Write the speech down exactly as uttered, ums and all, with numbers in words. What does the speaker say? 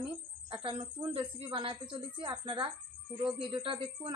আমি একটা নতুন রেসিপি বানাতে চলেছি, আপনারা পুরো ভিডিওটা দেখুন।